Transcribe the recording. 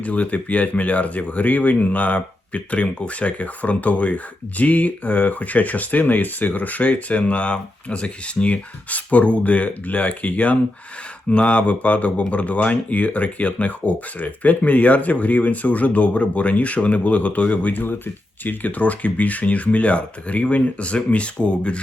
Виділити 5 мільярдів гривень на підтримку всяких фронтових дій, хоча частина із цих грошей – це на захисні споруди для киян на випадок бомбардувань і ракетних обстрілів. 5 мільярдів гривень – це вже добре, бо раніше вони були готові виділити тільки трошки більше, ніж мільярд гривень з міського бюджету.